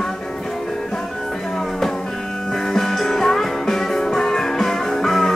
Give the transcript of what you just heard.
Up in the sky. That is where am I.